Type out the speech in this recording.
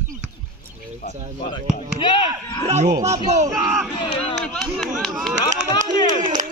Brawo, Papo! Brawo, Daniel!